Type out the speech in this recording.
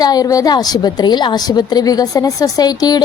ആയുർവേദ ആശുപത്രിയിൽ ആശുപത്രി വികസന സൊസൈറ്റിയുടെ.